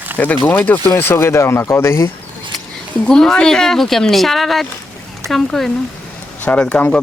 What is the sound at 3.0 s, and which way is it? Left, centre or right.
Speech, centre.